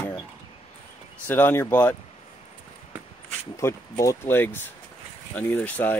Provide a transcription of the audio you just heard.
Here. Sit on your butt and put both legs on either side.